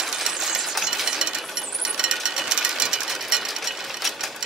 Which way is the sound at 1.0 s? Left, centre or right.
Centre.